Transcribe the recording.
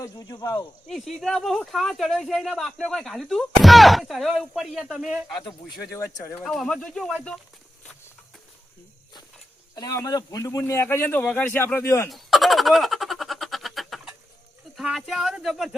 જોજો પાવ. એ સીધરા પર હું ખાવા ચડ્યો છે? એના બાપને કોઈ ઘાલ્યું તું? ચડ્યો હોય ઉપર યાર તમે. આ તો ભૂસ્યો જેવા જ ચડ્યો. આ આમાં જોજો હોય તો. અને આમાં તો ભૂંડ ભૂંડ ને આગળ છે ને તો વગાડશે આપણો બેન. તો થાચા આવે તો જબરજસ્ત.